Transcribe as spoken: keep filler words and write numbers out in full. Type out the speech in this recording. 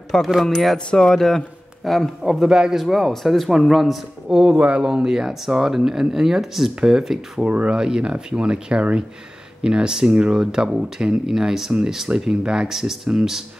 Pocket on the outside uh, um, of the bag as well. So this one runs all the way along the outside, and, and, and you know, this is perfect for, uh, you know, if you want to carry, you know, a single or a double tent, you know, some of these sleeping bag systems.